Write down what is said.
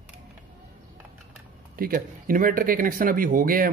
ठीक है, इन्वर्टर के कनेक्शन अभी हो गए हैं।